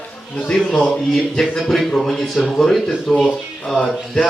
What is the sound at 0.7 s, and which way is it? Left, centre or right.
Speech, left.